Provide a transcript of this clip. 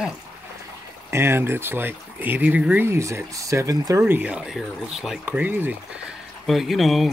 And it's like 80 degrees at 7:30 out here. It's like crazy. But, you know,